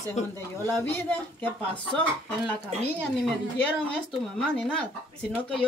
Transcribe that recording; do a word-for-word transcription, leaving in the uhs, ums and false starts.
Donde yo la vi, de qué pasó en la camilla, ni me dijeron es tu mamá ni nada, sino que yo.